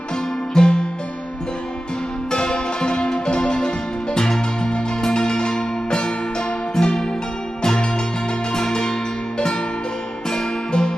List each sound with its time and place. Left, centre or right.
0.5 s music: left
2.3 s music: left
8.5 s music: left
10.7 s music: left